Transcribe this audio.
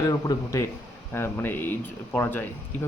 উপরে ভোটে মানে এই পরাজয় কীভাবে?